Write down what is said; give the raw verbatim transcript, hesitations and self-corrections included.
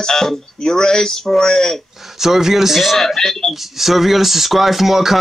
You race for it. So if you're gonna yeah. so if you're gonna subscribe for more content.